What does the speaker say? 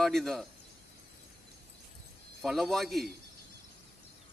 ಹೋರಾಡಿದ ಫಲವಾಗಿ.